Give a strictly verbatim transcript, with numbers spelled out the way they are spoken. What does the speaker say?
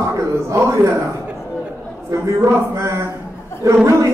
Oh yeah. It's gonna be rough, man. It'll really.